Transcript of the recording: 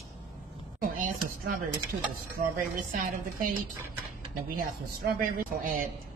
We're gonna add some strawberries to the strawberry side of the cake. Now we have some strawberries. We'll add